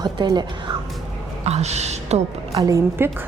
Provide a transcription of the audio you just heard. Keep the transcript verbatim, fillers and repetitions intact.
Готелі Аштоп Олімпік.